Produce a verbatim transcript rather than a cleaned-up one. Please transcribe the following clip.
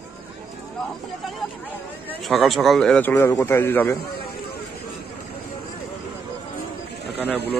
সকাল সকাল এরা চলে যাবে, কোথায় যে যাবে। এখানে।